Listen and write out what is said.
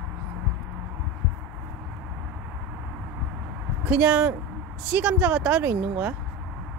그냥 씨감자가 따로 있는 거야?